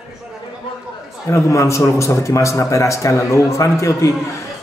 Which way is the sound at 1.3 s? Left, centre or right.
Left.